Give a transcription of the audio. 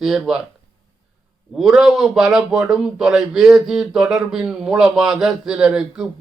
சேர்வார். உறவு பலப்படும். தொலைபேசி தொடர்பின் மூலமாக சிலருக்கு